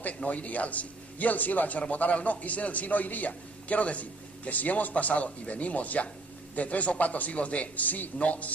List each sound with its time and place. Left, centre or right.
0.2 s a man's voice: left